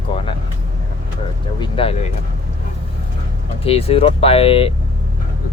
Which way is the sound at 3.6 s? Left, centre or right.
Centre.